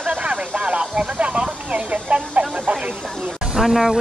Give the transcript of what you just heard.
On our